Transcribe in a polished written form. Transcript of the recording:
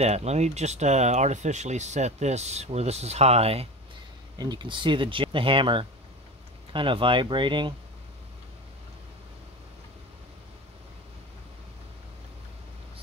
That. Let me just artificially set this where this is high, and you can see the hammer kind of vibrating.